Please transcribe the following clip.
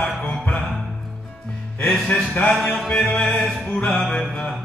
Comprar. Es extraño, pero es pura verdad.